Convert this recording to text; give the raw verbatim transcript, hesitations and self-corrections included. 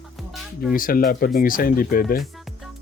Yung isang lapad ng isa hindi pwede?